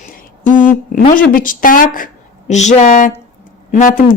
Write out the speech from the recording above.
I może być tak, że na tym